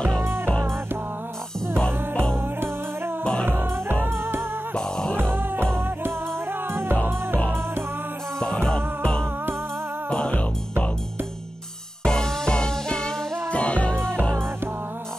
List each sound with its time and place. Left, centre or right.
3.4 s music: right
4.7 s music: centre
5.1 s music: right
6.7 s music: right
8.4 s music: centre
12.0 s music: centre